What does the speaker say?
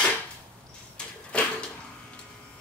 (no speech)